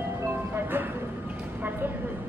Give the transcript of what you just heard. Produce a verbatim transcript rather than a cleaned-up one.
竹生、竹生。